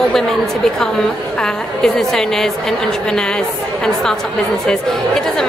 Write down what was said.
Women to become business owners and entrepreneurs and start up businesses. It doesn't